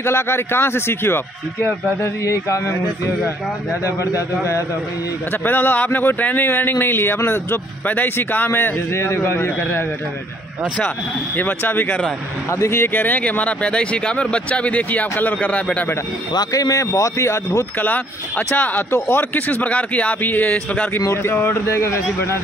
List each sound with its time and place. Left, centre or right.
0.0 s a man's voice: left
2.2 s speech: left
3.8 s speech: left
5.4 s a man's voice: left
11.3 s a man's voice: left
12.4 s speech: left
13.2 s speech: left
16.7 s speech: left
17.7 s a man's voice: left
18.9 s speech: left
19.3 s a man's voice: left
21.1 s a man's voice: left
21.6 s a man's voice: left